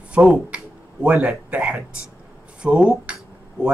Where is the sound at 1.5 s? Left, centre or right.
Centre.